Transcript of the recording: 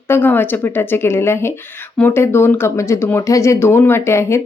गव्हाच्या पिठाचे केलेले आहे. मोठे 2 कप म्हणजे मोठ्या जे 2 वाटे आहेत.